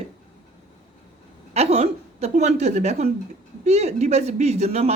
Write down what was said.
এখন তা প্রমাণিত হয়ে যাবে। এখন পি ডিভাইস বির জন্য।